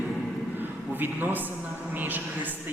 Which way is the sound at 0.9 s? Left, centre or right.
Right.